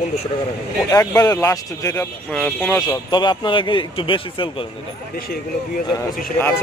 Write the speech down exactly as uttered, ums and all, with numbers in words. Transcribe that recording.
পনেরোশো টাকা রাখা। একবারে লাস্ট যেটা পনেরোশো। তবে আপনারা কি একটু বেশি সেল করেন এটা? বেশি, এগুলো দুই হাজার পঁচিশশো টাকা। আচ্ছা।